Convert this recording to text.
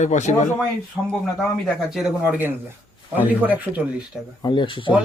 কোনো সময় সম্ভব না, তাও আমি দেখাচ্ছি। দেখুন organza, only for 140 টাকা। অনলি 140।